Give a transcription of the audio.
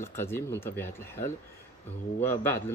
القديم من طبيعة الحال هو بعض.